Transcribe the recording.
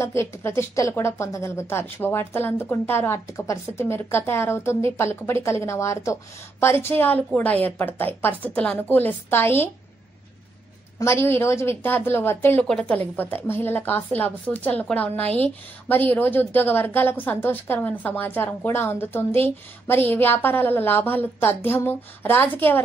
కీర్తి ప్రతిష్టలు కూడా పొందగలుగుతారు. శుభవార్తలు అందుకుంటారు. ఆర్థిక పరిస్థితి మెరుగ్గా తయారవుతుంది. పలుకుబడి కలిగిన వారితో పరిచయాలు కూడా ఏర్పడతాయి. పరిస్థితులు అనుకూలిస్తాయి. మరియు ఈ రోజు విద్యార్థుల ఒత్తిళ్లు కూడా తొలగిపోతాయి. మహిళలకు ఆస్తి లాభ సూచనలు కూడా ఉన్నాయి. మరియు ఈ రోజు ఉద్యోగ వర్గాలకు సంతోషకరమైన సమాచారం కూడా అందుతుంది. మరి వ్యాపారాలలో లాభాలు తథ్యము. రాజకీయ